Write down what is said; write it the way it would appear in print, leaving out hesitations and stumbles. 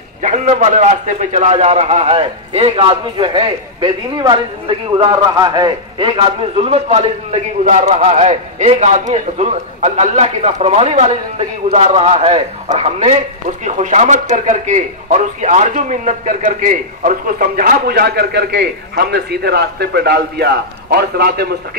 जहन्नम वाले रास्ते पे चला जा रहा है, एक आदमी जो है बेदीनी वाली जिंदगी गुजार रहा है, एक आदमी जुल्मत वाली जिंदगी गुजार रहा है, एक आदमी अल्लाह की नाफरमानी वाली जिंदगी गुजार रहा है। और हमने उसकी खुशामद कर करके और उसकी आरज़ू मिन्नत कर करके और उसको समझा बुझा कर करके हमने सीधे रास्ते पर डाल दिया और सिराते मुस्तकीम।